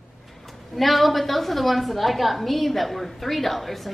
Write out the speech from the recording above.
No, but those are the ones that I got me that were $3.